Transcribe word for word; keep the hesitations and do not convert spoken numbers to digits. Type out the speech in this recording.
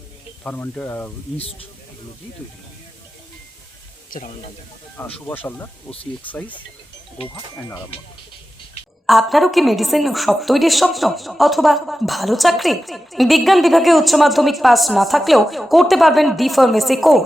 ফার্মেন্টে east, এগুলো দিয়েই তৈরি হয়। স্যার, আপনার নাম? আর Subhash Haldar, O C Excise, Goghat and Arambagh. আপনারও কি মেডিসিন সব তৈরির স্বপ্ন অথবা ভালো চাকরি? বিজ্ঞান বিভাগে উচ্চ মাধ্যমিক পাস না থাকলেও করতে পারবেন B pharmacy course.